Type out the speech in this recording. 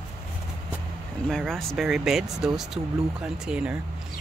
And my raspberry beds, those two blue container.